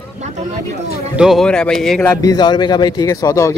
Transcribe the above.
दो हो रहा है भाई, 1,20,000 रुपये का भाई, ठीक है, सौदा हो गया।